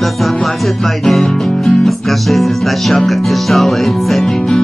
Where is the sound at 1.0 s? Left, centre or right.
Centre.